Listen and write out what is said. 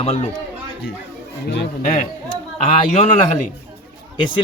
আমার লোক। হ্যাঁ, ইয়নো না খালি এসি।